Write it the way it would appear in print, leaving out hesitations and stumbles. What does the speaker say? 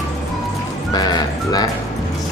8 และ